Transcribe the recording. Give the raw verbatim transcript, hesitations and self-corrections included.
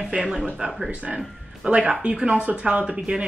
A family with that person. But like you can also tell at the beginning.